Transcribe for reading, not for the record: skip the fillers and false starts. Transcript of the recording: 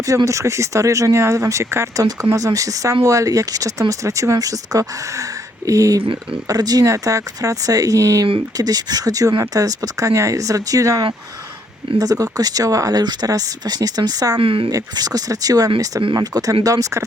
Opowiedziałbym troszkę historię, że nie nazywam się Karton, tylko nazywam się Samuel. Jakiś czas temu straciłem wszystko i rodzinę, tak, pracę i kiedyś przychodziłem na te spotkania z rodziną do tego kościoła, ale już teraz właśnie jestem sam, jakby wszystko straciłem, mam tylko ten dom z kartonu.